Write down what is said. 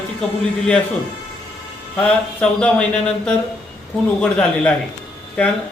कबुली दिली असून हा 14 महिन्यानंतर खून उघड झालेला आहे. त्या.